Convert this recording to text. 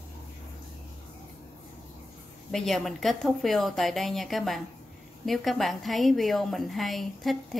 Bây giờ mình kết thúc video tại đây nha các bạn. Nếu các bạn thấy video mình hay, thích.